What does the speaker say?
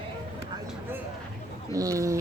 นี่